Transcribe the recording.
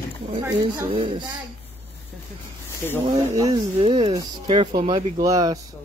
What is this? What is this? Careful, it might be glass.